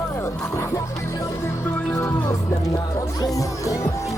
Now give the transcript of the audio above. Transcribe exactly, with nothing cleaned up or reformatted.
Happy birthday to you. З днем народження.